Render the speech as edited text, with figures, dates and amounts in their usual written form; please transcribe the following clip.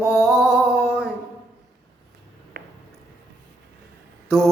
ভয়।